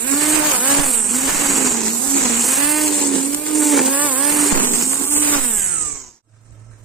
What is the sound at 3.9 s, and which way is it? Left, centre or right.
Vehicle, centre.